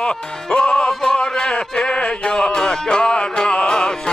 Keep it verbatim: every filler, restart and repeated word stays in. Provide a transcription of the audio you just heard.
O, more te jo.